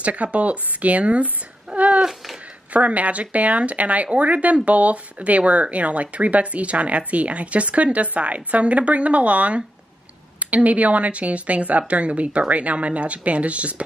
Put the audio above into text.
A couple skins for a MagicBand, and I ordered them both. They were, you know, like $3 each on Etsy, and I just couldn't decide. So I'm gonna bring them along, and maybe I want to change things up during the week, but right now my MagicBand is just